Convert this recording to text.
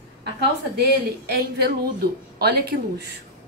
A calça dele é em veludo, olha que luxo.